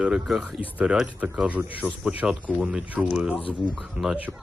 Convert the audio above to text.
Істериках істерять та кажуть, що спочатку вони чули звук, начебто.